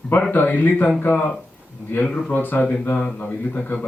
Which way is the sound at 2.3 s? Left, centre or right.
Left.